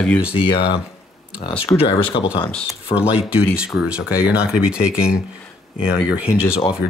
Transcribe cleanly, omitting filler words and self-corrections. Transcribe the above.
I've used the screwdrivers a couple times for light duty screws, okay? You're not going to be taking, you know, your hinges off your